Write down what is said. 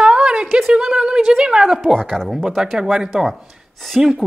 Olha, que esses números não me dizem nada. Porra, cara, vamos botar aqui agora então, ó. 5